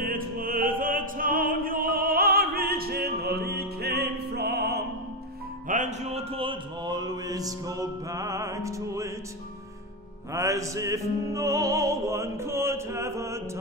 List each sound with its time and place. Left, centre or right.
0.0 s opera: right
5.7 s mantra: right; by 9.1 s centre
10.3 s music: centre